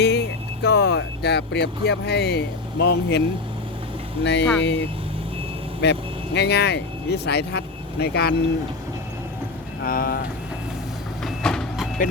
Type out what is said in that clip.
นี้ก็จะเปรียบเทียบให้มองเห็น ใน แบบง่ายๆ วิสัยทัศน์ในการ เป็น